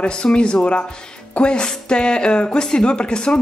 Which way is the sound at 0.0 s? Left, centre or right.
Centre.